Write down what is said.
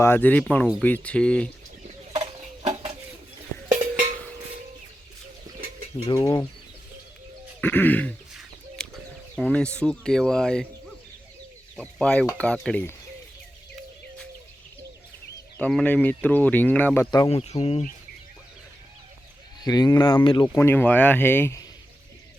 બાજરી પણ ઊભી છે. જુઓ, ઓને શું કહેવાય? પપાયું કાકડી. તમને મિત્રો રીંગણા બતાવું છું. રીંગણા અમે લોકોને વાયા હે.